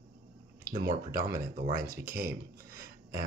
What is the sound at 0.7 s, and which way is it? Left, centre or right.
Speech, right.